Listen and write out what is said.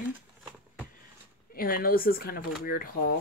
And I know this is kind of a weird haul.